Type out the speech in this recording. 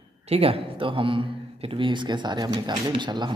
ठीक है। तो हम फिर भी इसके सारे हम निकाल लें इंशाल्लाह।